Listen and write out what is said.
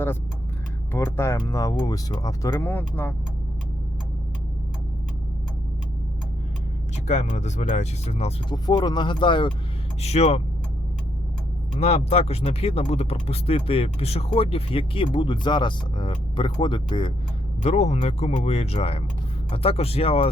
Зараз повертаємо на вулицю Авторемонтна. Чекаємо на дозволяючий сигнал світлофору. Нагадаю, що нам також необхідно буде пропустити пішоходів, які будуть зараз переходити дорогу, на яку ми виїжджаємо. А також я вас